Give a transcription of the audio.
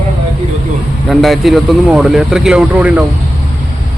2021. 2021 model. എത്ര kilometre ഓടി ഉണ്ടാവും?